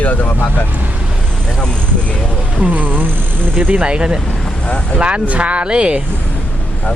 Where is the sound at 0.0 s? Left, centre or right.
Left.